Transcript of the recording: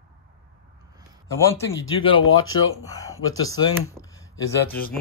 Now, one thing you do gotta watch out with this thing is that there's